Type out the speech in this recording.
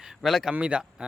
விலை கம்மி தான்.